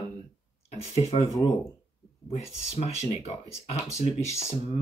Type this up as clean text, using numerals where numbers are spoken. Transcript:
And 5th overall. We're smashing it, guys. Absolutely smashing.